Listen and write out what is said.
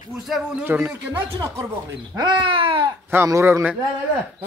Usev onu diyor ki ne çuna kurbaklıyım? Ha. Tamam lura rune. La la la.